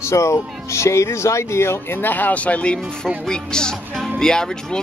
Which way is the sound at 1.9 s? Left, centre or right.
Left.